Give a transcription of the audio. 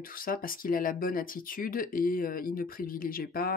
Tout ça parce qu'il a la bonne attitude et il ne privilégiait pas.